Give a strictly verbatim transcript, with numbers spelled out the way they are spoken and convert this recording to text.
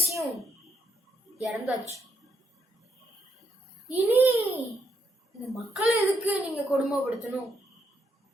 இறந்தாச்சு. இனி இந்த மக்களை எதுக்கு நீங்க கொடுமைப்படுத்தணும்?